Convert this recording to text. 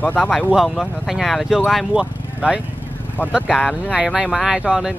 Có giá vải u hồng thôi, Thanh Hà là chưa có ai mua. Đấy. Còn tất cả những ngày hôm nay mà ai cho lên.